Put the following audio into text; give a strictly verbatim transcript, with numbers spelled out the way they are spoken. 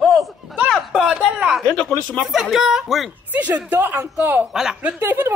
Oh, dans la bordel là. Viens te coller sur moi pour parler. Que oui. Si je dors encore, voilà. Le téléphone.